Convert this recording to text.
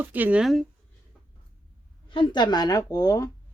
어깨는 한 땀 안 하고.